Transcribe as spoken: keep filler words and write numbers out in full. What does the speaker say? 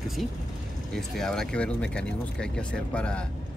Que sí, este, habrá que ver los mecanismos que hay que hacer para